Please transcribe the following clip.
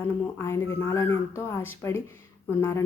ఆయన వినాలని ఎంతో ఆశపడి ఉన్నారంట.